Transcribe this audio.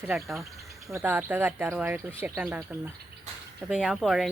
കേട്ടോ. അപ്പോൾ താത്ത കറ്റാർ വാഴ കൃഷിയൊക്കെ ഉണ്ടാക്കുന്ന. അപ്പോൾ ഞാൻ പുഴ.